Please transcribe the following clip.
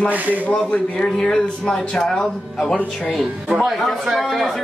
My big lovely beard here. This is my child. I want to train. Mike, get back up.